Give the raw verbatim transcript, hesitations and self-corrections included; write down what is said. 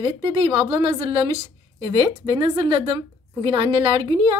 Evet bebeğim, ablan hazırlamış. Evet, ben hazırladım. Bugün anneler günü ya.